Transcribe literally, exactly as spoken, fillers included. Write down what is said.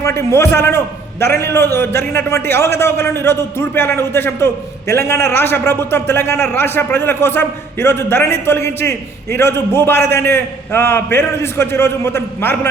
మోసాలను, ధరణిలో జరిగినటువంటి అవకతవకలను ఈరోజు తూడిపేయాలనే ఉద్దేశంతో తెలంగాణ రాష్ట్ర ప్రభుత్వం తెలంగాణ రాష్ట్ర ప్రజల కోసం ఈరోజు ధరణి తొలగించి ఈరోజు భూభారతి అనే ఆ, పేరును తీసుకొచ్చి ఈరోజు మొత్తం మార్పులు.